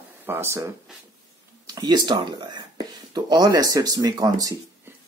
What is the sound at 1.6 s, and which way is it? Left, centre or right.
Speech, right.